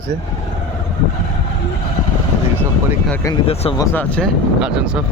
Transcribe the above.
এদিকে সব পরীক্ষার ক্যান্ডিডেট সব বসা আছে, গার্জেন সব।